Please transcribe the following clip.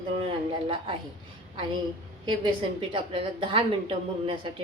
दळून आणलेला आहे आणि हे बेसन पीठ आपल्याला 10 मिनटं मुरण्यासाठी.